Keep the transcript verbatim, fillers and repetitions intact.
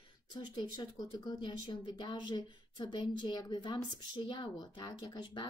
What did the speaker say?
Coś tutaj w środku tygodnia się wydarzy, co będzie jakby Wam sprzyjało, tak? Jakaś